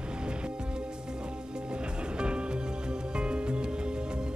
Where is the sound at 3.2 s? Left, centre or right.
Right.